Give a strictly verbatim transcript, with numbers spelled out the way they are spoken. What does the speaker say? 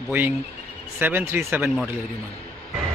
Boeing seven three seven মডেলের বিমান।